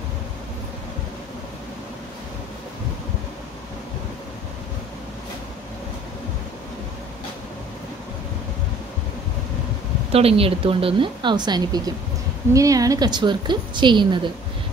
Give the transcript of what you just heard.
തുടങ്ങിയെടുത്തുകൊണ്ടൊന്ന് അവസാനിപ്പിക്കും. ഇങ്ങനെയാണ് കച്ച് വർക്ക് ചെയ്യുന്നത്.